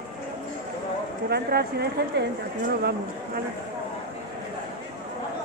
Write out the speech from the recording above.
Que va a entrar, si no hay gente, entra, si no nos vamos, ¿vale?